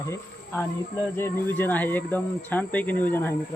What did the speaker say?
आहे आणि इथलं जे नियोजन आहे एकदम छानपैकी नियोजन आहे मित्रांनो.